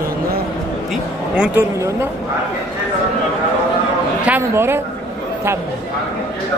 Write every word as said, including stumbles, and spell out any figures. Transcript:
O'n to'rt milliondan kami bor, kami.